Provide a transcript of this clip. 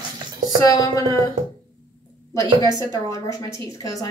So I'm gonna let you guys sit there while I brush my teeth because I